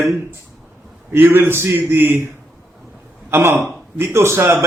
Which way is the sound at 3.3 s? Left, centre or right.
Right.